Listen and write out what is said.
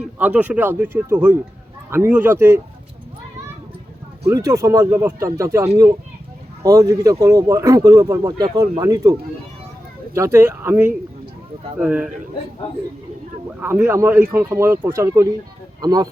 আদৰ্শতে আদৰ্শিত হৈ আমিও যাতে চলিত সমাজ ব্যৱস্থাত যাতে আমিও সহযোগিতা কৰিব পাৰোঁ, তেখেতৰ বাণীটো যাতে আমি আমাৰ এইখন সমাজত প্ৰচাৰ কৰি আমাৰ।